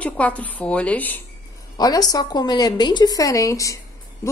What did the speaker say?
De 4 folhas. Olha só como ele é bem diferente.